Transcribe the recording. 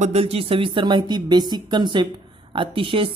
बद्दलची सविस्तर माहिती, बेसिक कन्सेप्ट अतिशय.